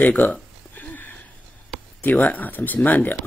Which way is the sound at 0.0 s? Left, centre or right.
Left.